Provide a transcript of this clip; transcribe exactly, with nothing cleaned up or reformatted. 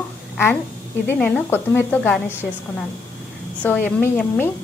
And ఇది నేను కొత్తిమీరతో గార్నిష్ చేసుకున్నాను. So yummy yummy.